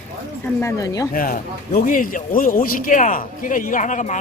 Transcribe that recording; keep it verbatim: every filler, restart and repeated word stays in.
삼만 원이요? 예. 여기 오십 개야. 그러니까 이거 하나가 만.